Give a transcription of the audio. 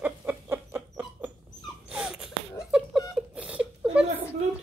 I'm like a blue.